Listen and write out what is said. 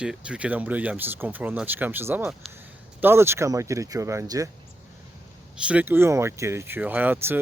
Türkiye'den buraya gelmişiz, konforundan çıkarmışız ama daha da çıkarmak gerekiyor bence. Sürekli uyumamak gerekiyor. Hayatı